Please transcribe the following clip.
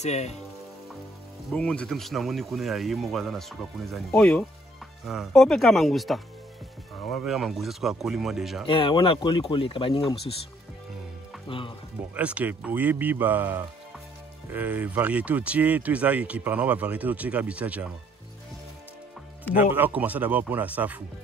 Bongo nzete mosusu namoni kuna ya ye moko aza na suka kuna, eza nini? Oyo? Oyo mpe kaka mangusta. Wana mpe kaka mangusta, sikoyo akoli mwa déjà. Wana akoli koleka baninga mosusu. Bon, est ce que oyebi ba variété otie to eza ekipaka na ba variété otie kaka bitiatiama? Bon. Akomasa d'abord mpona safu.